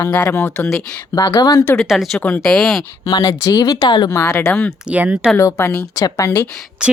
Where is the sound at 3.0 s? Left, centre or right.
Left.